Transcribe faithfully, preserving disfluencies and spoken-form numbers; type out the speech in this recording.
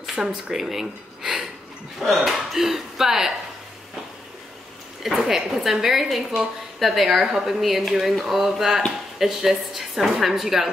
Some screaming. But it's okay because I'm very thankful that they are helping me and doing all of that. It's just sometimes you gotta